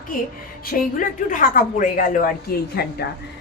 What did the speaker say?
সেইগুলো একটু ঢাকা পড়ে গেল আর কি এইখানটা।